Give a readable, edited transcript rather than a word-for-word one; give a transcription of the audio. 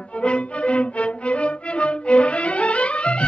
(no speech)